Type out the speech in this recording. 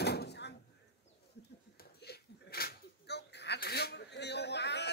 Có cả.